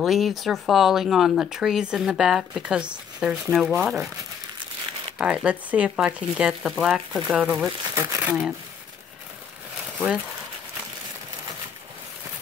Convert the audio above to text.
Leaves are falling on the trees in the back because there's no water. All right, let's see if I can get the Black Pagoda lipstick plant with.